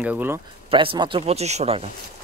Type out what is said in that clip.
লেহেঙ্গাগুলো price মাত্র 2500 টাকা।